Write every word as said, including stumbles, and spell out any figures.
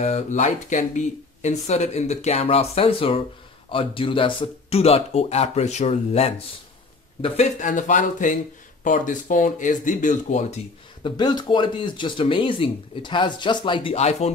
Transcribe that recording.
Uh, light can be inserted in the camera sensor uh, due to that two point oh aperture lens. The fifth and the final thing for this phone is the build quality. The build quality is just amazing. It has, just like the iPhone.